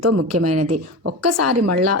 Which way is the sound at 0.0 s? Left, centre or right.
Right.